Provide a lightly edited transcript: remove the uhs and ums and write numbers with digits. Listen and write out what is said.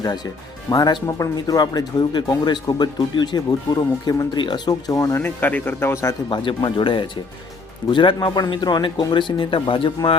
છે. મહારાષ્ટ્રમાં પણ મિત્રો, આપણે જોયું કે કોંગ્રેસ ખૂબ જ તૂટ્યું છે. ભૂતપૂર્વ મુખ્યમંત્રી અશોક ચૌહાણ અનેક કાર્યકર્તાઓ સાથે ભાજપમાં જોડાયા છે. ગુજરાતમાં પણ મિત્રો, અનેક કોંગ્રેસી નેતા ભાજપમાં.